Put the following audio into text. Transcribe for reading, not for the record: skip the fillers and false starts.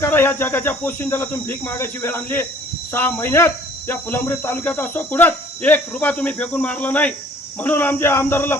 करा, या जगाच्या पोशिंद्याला तुम्ही भीक मागायची वेळ आणली. 6 महिन्यात या फुलंब्री तालुक्यात असो कुठं एक रुपया तुम्ही फेकून मारला नाही, म्हणून आमच्या आमदाराला.